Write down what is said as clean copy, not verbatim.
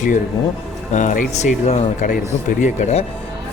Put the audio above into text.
இருக்கும். Right side தான் கடை இருக்கும், பெரிய கடை.